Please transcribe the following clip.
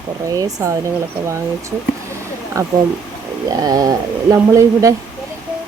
കുറേ സാധനങ്ങളൊക്കെ വാങ്ങിച്ചു. അപ്പം നമ്മളിവിടെ.